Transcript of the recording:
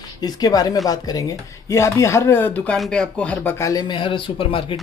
इसके बारे में बात करेंगे। ये अभी हर दुकान पे आपको, हर बकाले में, हर सुपरमार्केट।